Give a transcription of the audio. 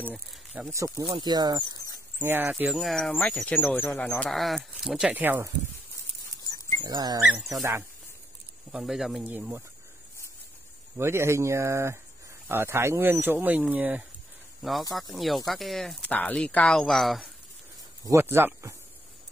Dám sục những con kia, nghe tiếng mách ở trên đồi thôi là nó đã muốn chạy theo rồi. Đấy là theo đàn. Còn bây giờ mình nhìn một với địa hình ở Thái Nguyên chỗ mình nó có nhiều các cái tả ly cao và guột rậm.